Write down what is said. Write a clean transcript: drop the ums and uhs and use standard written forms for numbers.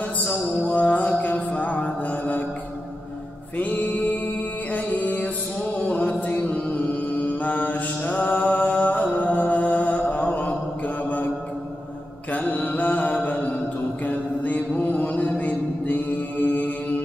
سواك فعدلك في أي صورة ما شاء ركبك. كلا بل تكذبون بالدين.